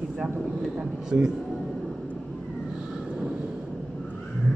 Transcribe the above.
Utilizzato completamente. Sì.